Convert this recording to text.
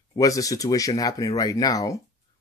What's the situation happening right now?